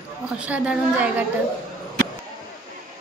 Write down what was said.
অসাধারণ জায়গাটা।